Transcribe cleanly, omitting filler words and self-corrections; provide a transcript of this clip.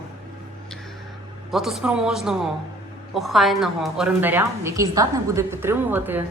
Платоспроможного, охайного орендаря, який здатний буде підтримувати.